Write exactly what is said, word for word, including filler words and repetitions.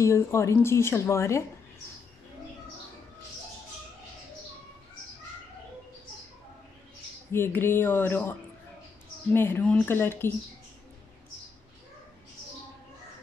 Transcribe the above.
ये ऑरेंज ही शलवार है। ये ग्रे और मेहरून कलर की।